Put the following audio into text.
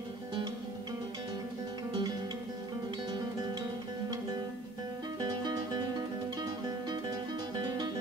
(no speech)